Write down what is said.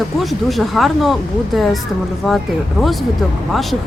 Також дуже гарно буде стимулювати розвиток ваших